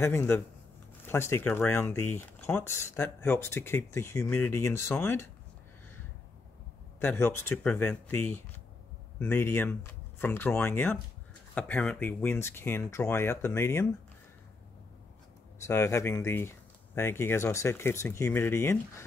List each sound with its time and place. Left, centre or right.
0.0 s speech: centre
7.0 s speech: centre
15.6 s speech: centre